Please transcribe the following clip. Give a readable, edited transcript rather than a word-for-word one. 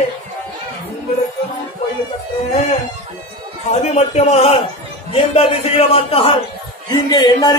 உங்களுக்கு நான் கோயில் கட்டுறேன். அது மட்டுமா, எந்த திசையில பார்த்தால் இங்க என்ன?